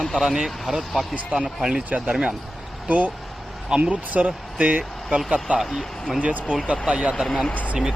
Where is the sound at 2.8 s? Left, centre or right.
Right.